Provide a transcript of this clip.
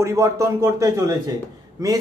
পরিবর্তন করতে চলেছে। মেষ।